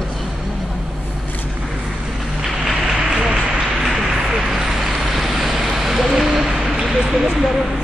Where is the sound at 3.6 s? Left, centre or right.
Centre.